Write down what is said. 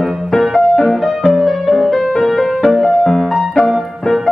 (no speech)